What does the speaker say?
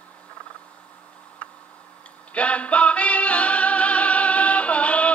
Can't buy me love.